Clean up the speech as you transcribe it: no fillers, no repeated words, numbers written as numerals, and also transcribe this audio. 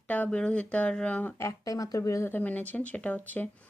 একটাই মাত্র বিরোধিতা মেনেছেন, সেটা হচ্ছে